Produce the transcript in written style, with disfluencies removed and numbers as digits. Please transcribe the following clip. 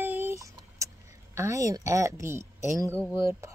I am at the Englewood.